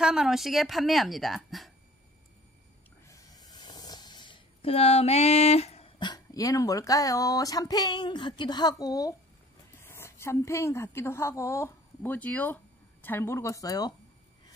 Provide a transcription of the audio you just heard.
4만원씩에 판매합니다. 그 다음에 얘는 뭘까요? 샴페인 같기도 하고, 샴페인 같기도 하고, 뭐지요? 잘 모르겠어요.